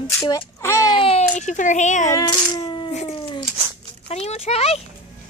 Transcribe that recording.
Do it. Hey, she put her hand. Honey, you want to try?